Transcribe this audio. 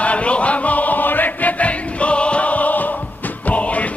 Los amores que tengo.